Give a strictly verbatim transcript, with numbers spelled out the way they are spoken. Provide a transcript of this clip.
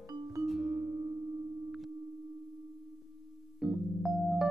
(no speech)